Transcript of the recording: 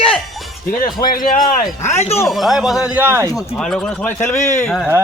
ঠিক আছে, সবাই এদিকে আয়। হ্যাঁ তো। আয় বসে, এদিকে আয়। ভালো করে সবাই খেলবি।